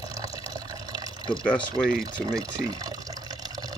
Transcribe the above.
The best way to make tea.